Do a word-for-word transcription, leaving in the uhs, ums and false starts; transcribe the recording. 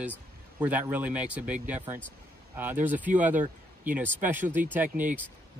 Where that really makes a big difference. Uh, there's a few other, you know, specialty techniques.